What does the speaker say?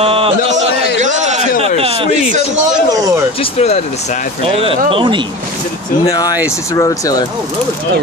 No way, rototiller, sweet. He said lawnmower. Just throw that to the side for now. Oh, yeah, pony. Nice, it's a rototiller. Oh, rototiller.